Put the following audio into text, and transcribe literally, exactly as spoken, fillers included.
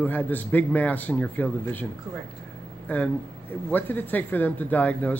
Had this big mass in your field of vision. Correct. And what did it take for them to diagnose?